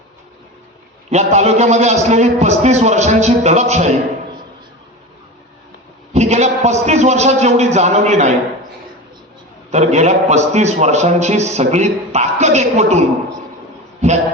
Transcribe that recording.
या तालुक्यामध्ये असलेली 35 वर्षांची दडपशाही ही गेल्या 35 वर्षात जेवढी जाणवली नाही, तर गेल्या 35 वर्षांची सगळी ताकद एकवटून ह्या.